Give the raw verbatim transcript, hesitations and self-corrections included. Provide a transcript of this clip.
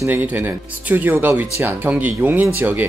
진행이 되는 스튜디오가 위치한 경기 용인 지역에.